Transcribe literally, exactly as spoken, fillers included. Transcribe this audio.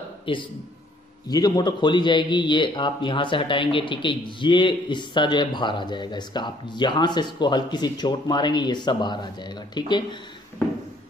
इस ये जो मोटर खोली जाएगी ये आप यहाँ से हटाएंगे, ठीक है, ये हिस्सा जो है बाहर आ जाएगा इसका। आप यहाँ से इसको हल्की सी चोट मारेंगे, ये सब बाहर आ जाएगा, ठीक है।